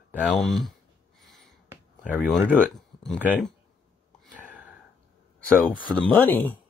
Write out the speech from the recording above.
Down, however you want to do it. Okay? So for the money,